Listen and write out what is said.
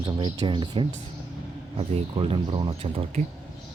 కొంచెం వెయిట్ చేయండి ఫ్రెండ్స్, అది గోల్డెన్ బ్రౌన్ వచ్చేంతవరకు.